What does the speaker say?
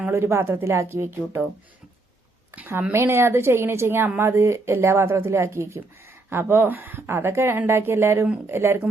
ഞങ്ങളൊരു പാത്രത്തിലാക്കി വെക്കും കേട്ടോ. അമ്മയാണ് അത് ചെയ്യണമെന്ന് വെച്ച് കഴിഞ്ഞാൽ അമ്മ അത് എല്ലാ പാത്രത്തിലും ആക്കി വെക്കും. അപ്പോൾ അതൊക്കെ ഉണ്ടാക്കി എല്ലാവർക്കും.